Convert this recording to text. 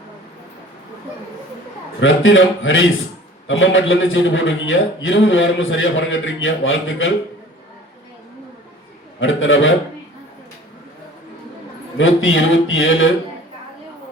ரத்தினம் ஹரிஸ், தம்மம்பட்டில இருந்து சீட்டு போட்டிருக்கீங்க. 20 வாரமும் சரியா பணம் கட்டுறீங்க. வாழ்த்துக்கள். அடுத்த நபர் 127.